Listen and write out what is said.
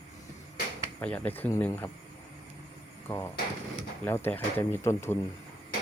ประหยัดได้ครึ่งหนึ่งครับ ก็ แล้วแต่ใครจะมีต้นทุน